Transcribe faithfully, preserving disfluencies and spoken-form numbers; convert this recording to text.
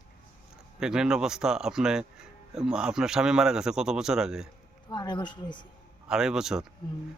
Pregnant অবস্থা আপনি উম, আপনার স্বামী মারা গেছে কত বছর আগে? তো আড়াই বছর হয়েছে। আড়াই বছর। হুম।